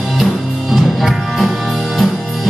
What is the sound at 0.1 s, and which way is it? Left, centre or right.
Music, centre.